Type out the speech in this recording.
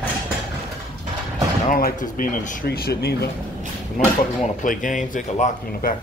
I don't like this being in the street shit neither. The motherfuckers want to play games, they can lock you in the back.